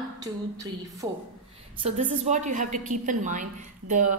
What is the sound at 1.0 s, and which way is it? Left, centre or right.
A woman's voice, centre.